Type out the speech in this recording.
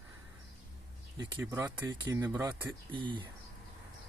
Який брати, який не брати і.